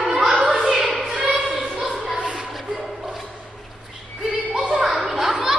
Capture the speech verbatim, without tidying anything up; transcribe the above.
그리고 아닙니다.